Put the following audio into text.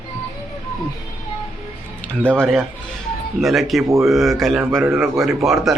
എന്താ പറയുക, ഇന്നലെയൊക്കെ പോയി കല്യാണ പരിപാടികളൊക്കെ ഒരുപാട്.